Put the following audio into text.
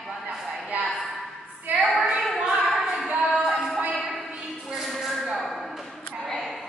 Run that way, yes. Stare where you want her to go and point your feet where you're going, okay?